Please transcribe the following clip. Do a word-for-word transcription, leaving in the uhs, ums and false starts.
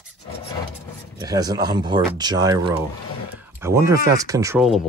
It has an onboard gyro. I wonder if that's controllable.